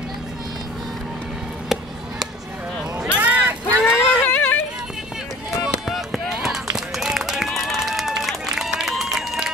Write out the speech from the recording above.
Hurry, hurry, hurry, hurry!